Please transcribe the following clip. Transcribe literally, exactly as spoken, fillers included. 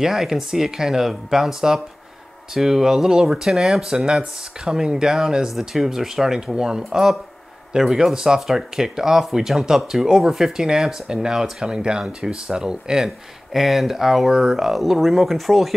Yeah, I can see it kind of bounced up to a little over ten amps, and that's coming down as the tubes are starting to warm up. There we go, the soft start kicked off. We jumped up to over fifteen amps, and now it's coming down to settle in. And our uh, little remote control here.